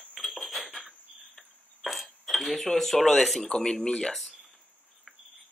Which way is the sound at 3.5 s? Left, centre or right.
Centre.